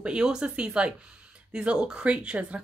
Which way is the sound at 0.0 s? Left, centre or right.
Centre.